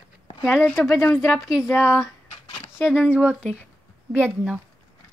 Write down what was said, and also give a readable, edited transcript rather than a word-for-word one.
Ale to będą zdrapki za 7 zł. Biedno.